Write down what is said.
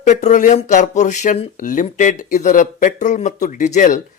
Petroleum corporation limited ಇದರ petrol ಮತ್ತು diesel.